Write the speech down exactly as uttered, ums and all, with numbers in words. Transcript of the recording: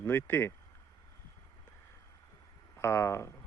Йти. А.